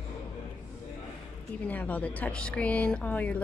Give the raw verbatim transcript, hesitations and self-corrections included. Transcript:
You even have all the touchscreen, all your